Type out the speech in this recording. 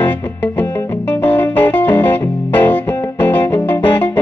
(no speech)